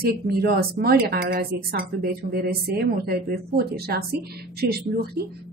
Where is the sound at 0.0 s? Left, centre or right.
Right.